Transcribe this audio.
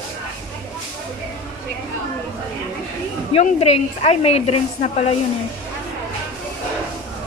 Yung drinks, ay may drinks na pala yun eh.